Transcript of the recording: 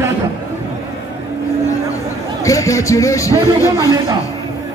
Kar ka cire shi. Ko dogon aleka.